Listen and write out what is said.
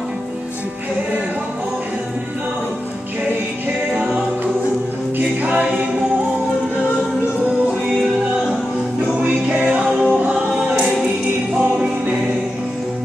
He hoʻoheno ke ʻike aku ke kai moana nui lā, nui ke aloha e hiʻipoi nei.